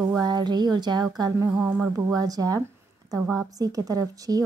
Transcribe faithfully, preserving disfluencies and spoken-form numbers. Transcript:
बौआ आयल रही और जाओ काल में हम और बौआ जायब तऽ वापसी के तरफ छी।